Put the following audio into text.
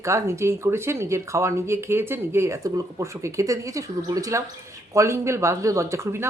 কাজ নিজেই করেছে, নিজের খাওয়া নিজে খেয়েছে, নিজেই এতগুলো পোষ্যকে খেতে দিয়েছে। শুধু বলেছিলাম কলিং বেল বাজলেও দরজা খুলবি না।